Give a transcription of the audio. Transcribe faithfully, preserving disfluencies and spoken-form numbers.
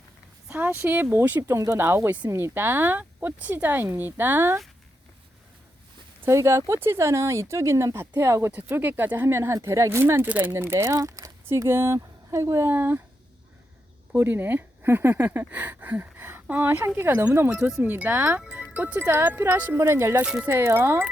사십, 오십 정도 나오고 있습니다. 꽃치자입니다. 저희가 꽃치자는 이쪽에 있는 밭에하고 저쪽에까지 하면 한 대략 이만 주가 있는데요. 지금 아이고야 버리네. 어, 향기가 너무너무 좋습니다. 꽃치자 필요하신 분은 연락주세요.